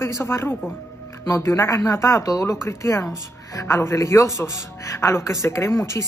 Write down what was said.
Que hizo Farruko? Nos dio una garnata a todos los cristianos, a los religiosos, a los que se creen muchísimo.